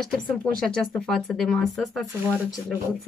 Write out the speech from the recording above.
Aștept să-mi pun și această față de masă. Asta să vă arăt ce drăguță.